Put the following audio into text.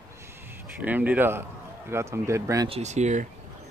Trimmed it up. We got some dead branches here.